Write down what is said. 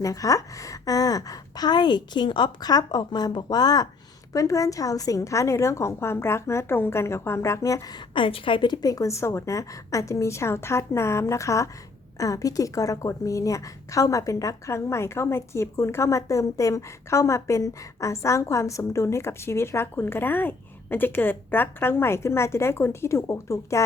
นะคะ ไพ่ King of Cup ออกมาบอกว่าเพื่อนๆชาวสิงห์คะในเรื่องของความรักนะตรงกันกับความรักเนี่ยใครที่เป็นคนโสดนะอาจจะมีชาวธาตุน้ำนะคะ พิจิกกรกฎมีเนี่ยเข้ามาเป็นรักครั้งใหม่เข้ามาจีบคุณเข้ามาเติมเต็ม เข้ามาเป็นสร้างความสมดุลให้กับชีวิตรักคุณก็ได้ มันจะเกิดรักครั้งใหม่ขึ้นมาจะได้คนที่ถูกอกถูกใจ